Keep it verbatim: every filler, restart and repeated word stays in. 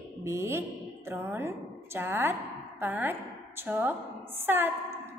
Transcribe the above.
બે, ત્રણ, ચાર, પાંચ, છ, સાત.